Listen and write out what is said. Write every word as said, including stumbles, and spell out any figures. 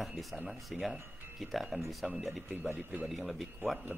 di sana, sehingga kita akan bisa menjadi pribadi-pribadi yang lebih kuat, lebih